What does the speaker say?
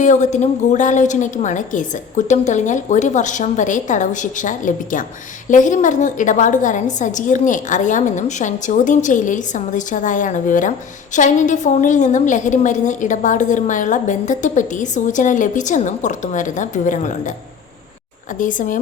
ഉപയോഗത്തിനും ഗൂഢാലോചനയ്ക്കുമാണ് കേസ്. കുറ്റം തെളിഞ്ഞാൽ 1 വർഷം വരെ തടവ് ശിക്ഷ ലഭിക്കാം. ലഹരിമരുന്ന് ഇടപാടുകാരൻ സജീറിനെ അറിയാമെന്നും ഷൈൻ ചോദ്യം ചെയ്യലിൽ സമ്മതിച്ചതായാണ് വിവരം. ഷൈനിന്റെ ഫോണിൽ നിന്നും ലഹരിമരുന്ന് ഇടപാടുകാരുമായുള്ള ബന്ധത്തെപ്പറ്റി സൂചന ലഭിച്ചെന്നും പുറത്തുവരുന്ന വിവരങ്ങളുണ്ട്. അതേസമയം